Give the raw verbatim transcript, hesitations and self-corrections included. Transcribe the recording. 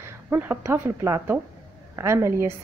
ونحطها في البلاطو. عملية.